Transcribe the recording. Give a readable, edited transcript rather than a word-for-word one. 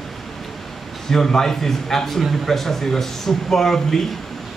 Your life is absolutely precious. You are superbly.